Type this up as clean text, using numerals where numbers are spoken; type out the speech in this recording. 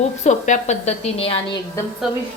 खूप सोप्या पद्धतीने आणि एकदम चविष्ट.